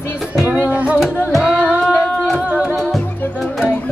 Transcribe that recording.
Spirit to the left, as is the left to the right.